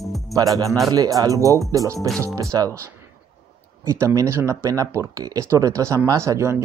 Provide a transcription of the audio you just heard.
para ganarle al GOAT de los pesos pesados. Y también es una pena porque esto retrasa más a Jon.